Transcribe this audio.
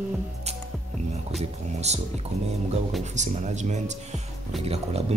Mwakoze promotion ikomeye, mugabo ukaba ufise management, uragira collab.